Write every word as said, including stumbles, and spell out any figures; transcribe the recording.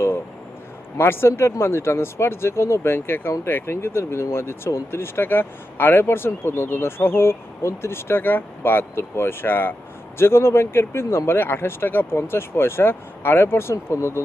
মার্চেন্ট্রেড money transfer, যে কোনো bank অ্যাকাউন্টে এক রিঙ্গিতের বিনিময়ে দিচ্ছে উনত্রিশ টাকা আড়াই পার্সেন্ট প্রণোদনা সহ উনত্রিশ টাকা বাহাত্তর পয়সা। যে কোনো ব্যাংকের পিন নাম্বারে আঠাশ টাকা পঞ্চাশ পয়সা, আড়াই পার্সেন্ট প্রণোদনা।